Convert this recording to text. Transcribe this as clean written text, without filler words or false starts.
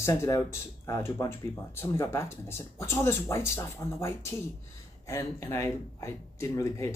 Sent it out to a bunch of people. And somebody got back to me and they said, "What's all this white stuff on the white tee?" And I didn't really pay